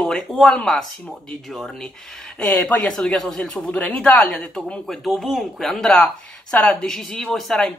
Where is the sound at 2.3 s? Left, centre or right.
Centre.